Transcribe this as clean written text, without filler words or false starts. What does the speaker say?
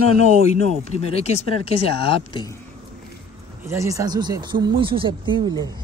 No, no, hoy no. Primero hay que esperar que se adapten. Ellas sí son muy susceptibles.